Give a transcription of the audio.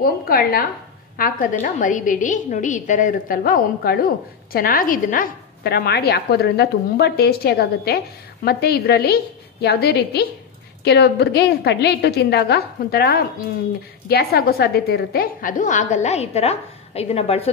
ಓಂಕಾಳನ್ನ ಹಾಕೋದನ್ನು ಮರಿಬೇಡಿ. ನೋಡಿ, ಈ ಥರ ಇರುತ್ತಲ್ವ ಓಂಕಾಳು, ಚೆನ್ನಾಗಿ ಇದನ್ನು ಈ ಥರ ಮಾಡಿ ಹಾಕೋದ್ರಿಂದ ತುಂಬ ಟೇಸ್ಟಿಯಾಗುತ್ತೆ. ಮತ್ತು ಇದರಲ್ಲಿ ಯಾವುದೇ ರೀತಿ ಕೆಲವೊಬ್ಬರಿಗೆ ಕಡಲೆ ಹಿಟ್ಟು ತಿಂದಾಗ ಒಂಥರ ಗ್ಯಾಸ್ ಆಗೋ ಸಾಧ್ಯತೆ ಇರುತ್ತೆ, ಅದು ಆಗಲ್ಲ ಈ ಥರ ಇದನ್ನು ಬಳಸೋದು.